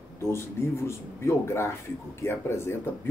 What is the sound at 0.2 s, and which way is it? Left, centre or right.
Speech, left.